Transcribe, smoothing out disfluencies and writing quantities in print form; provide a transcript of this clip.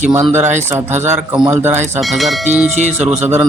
किमान दर आहे 7000, कमाल दर आहे 7300, सर्वसाधारण.